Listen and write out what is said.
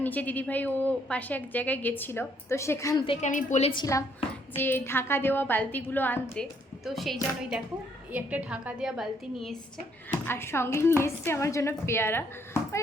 নিচে দিদিভাই ও পাশে এক জায়গায় গেছিলো, তো সেখান থেকে আমি বলেছিলাম যে ঢাকা দেওয়া বালতিগুলো আনতে, তো সেই জন্যই দেখো এই একটা ঢাকা দেওয়া বালতি নিয়ে এসছে, আর সঙ্গে নিয়ে এসছে আমার জন্য পেয়ারা।